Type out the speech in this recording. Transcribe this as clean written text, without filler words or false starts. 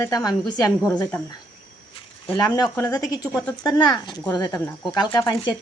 যাইতাম, আমি কইছি আমি ঘরে যাইতাম না। তাহলে আপনি ওখানে যাতে কিছু করতেন না, ঘরে যাইতাম না। কালকা পঞ্চায়েত।